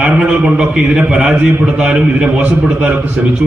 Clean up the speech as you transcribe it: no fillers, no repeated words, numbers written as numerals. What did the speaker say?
കാരണങ്ങൾ കൊണ്ടൊക്കെ ഇതിനെ പരാജയപ്പെടുത്താനും ഇതിനെ മോശപ്പെടുത്താനും ഒക്കെ ശ്രമിച്ചു.